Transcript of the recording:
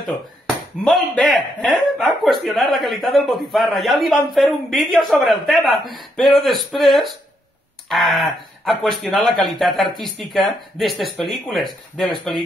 Molt bé, eh? Va qüestionar la qualitat del Botifarra, ja li van fer un vídeo sobre el tema, però després ha qüestionat la qualitat artística d'aquestes pel·lícules, de les pel·lícules.